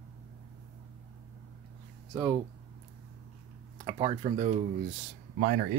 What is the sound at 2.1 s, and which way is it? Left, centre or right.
Speech, centre.